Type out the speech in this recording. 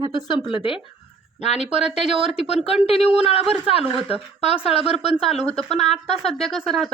संपलं ते. आणि परत त्याच्यावरती पण कंटिन्यू उन्हाळाभर चालू होतं, पावसाळाभर पण चालू होतं. पण आता सध्या कसं राहतं.